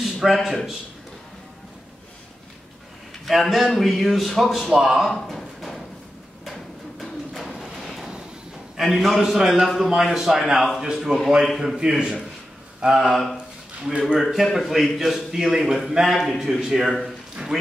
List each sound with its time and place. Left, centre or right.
0.0 s a man's voice: centre
3.3 s a man's voice: centre
4.7 s a sound: centre
7.0 s a sound: centre
7.7 s vehicle: centre
8.7 s a man's voice: centre
11.8 s a man's voice: centre
14.0 s a man's voice: centre